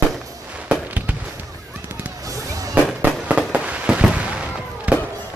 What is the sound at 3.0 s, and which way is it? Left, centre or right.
Fireworks, centre.